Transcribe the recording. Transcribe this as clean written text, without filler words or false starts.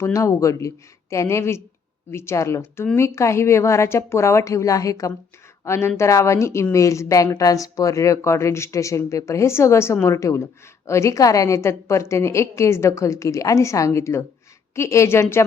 पुन्हा उघडली. त्याने विचारलं, "तुम्ही काही व्यवहाराचा पुरावा ठेवला आहे का?" अनंतरावांनी emails, bank transfer record, registration paper हे सगळं समोर ठेवलं. अधिकाऱ्याने तत्परतेने एक केस दखल केली आणि सांगितलं की एजंटच्या.